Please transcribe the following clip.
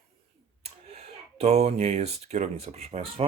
To nie jest kierownica, proszę Państwa.